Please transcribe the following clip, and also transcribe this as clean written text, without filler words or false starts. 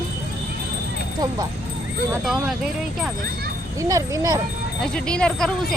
જમવા. હા, તો હમણાં ગઈ રહી, ક્યાં ગઈ? Dinner, dinner. હજુ ડિનર કરવું છે.